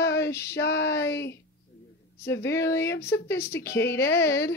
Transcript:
Shy, severely unsophisticated.